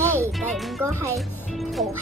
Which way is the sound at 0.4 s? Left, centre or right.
Centre.